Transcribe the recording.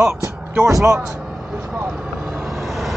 Locked. Door's locked.